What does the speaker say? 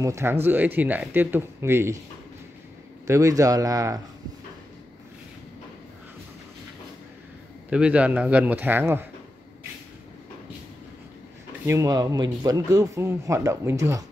Một tháng rưỡi thì lại tiếp tục nghỉ. Tới bây giờ là gần một tháng rồi. Nhưng mà mình vẫn cứ hoạt động bình thường.